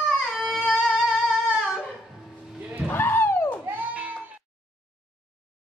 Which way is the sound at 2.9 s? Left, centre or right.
Left.